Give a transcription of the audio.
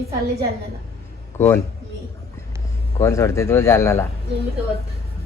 चालले जालन्याला. कोण? मी. कोण सोडते तुला जालनाला? मम्मी सोबत.